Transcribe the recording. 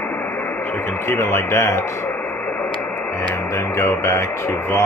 So you can keep it like that and then go back to